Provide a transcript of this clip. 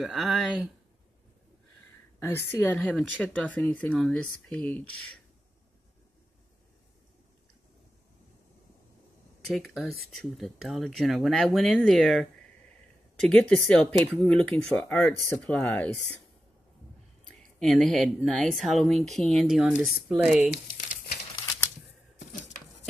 I see I haven't checked off anything on this page. Take us to the Dollar General. When I went in there to get the sale paper, we were looking for art supplies. And they had nice Halloween candy on display.